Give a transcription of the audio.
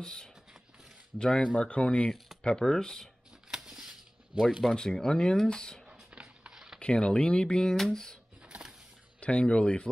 Giant Marconi peppers, white bunching onions, cannellini beans, tango leaf.